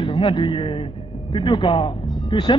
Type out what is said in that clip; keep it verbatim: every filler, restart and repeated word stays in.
လုပ်ငန်းတွေရဲ့သူတို့ကသူရှမ်း။